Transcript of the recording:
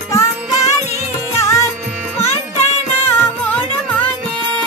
কঙ্গারিয়াল মনটা না মোর মানে।